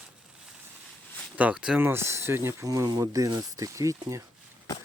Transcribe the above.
Так, це у нас сьогодні, по-моєму, 11 квітня.